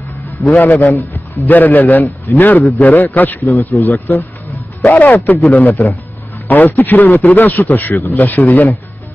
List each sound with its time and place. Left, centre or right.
0.5 s a man's voice: left